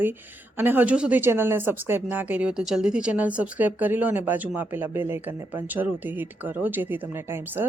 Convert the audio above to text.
અને હજુ સુધી ચેનલને સબસ્ક્રાઈબ ના કરી હોય તો જલ્દીથી ચેનલ સબસ્ક્રાઈબ કરી લો અને બાજુમાં આપેલા બેલ આઇકનને પણ જરૂરથી હિટ કરો, જેથી તમને ટાઈમસર.